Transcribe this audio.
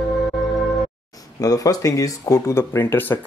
Now the first thing is go to the printer